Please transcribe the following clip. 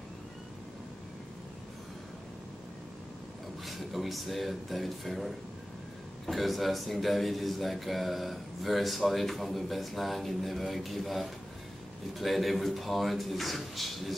I will say David Ferrer, because I think David is like very solid from the baseline. He never give up. He played every point. He's